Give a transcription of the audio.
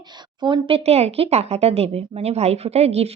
ফোনপেতে আর কি টাকাটা দেবে, মানে ভাইফোঁটার গিফট।